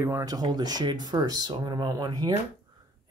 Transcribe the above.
We want it to hold the shade first, so I'm going to mount one here.